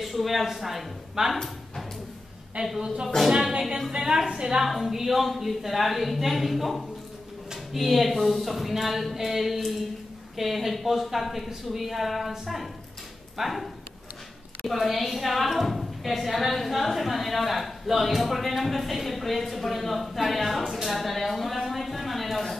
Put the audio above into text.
Sube al site, ¿vale? El producto final que hay que entregar será un guión literario y técnico y el producto final, que es el podcast que subís al site, ¿vale? Y ponéis abajo que se ha realizado de manera oral. Lo digo porque no empecéis el proyecto poniendo tarea 2, porque la tarea 1 la hemos hecho de manera oral.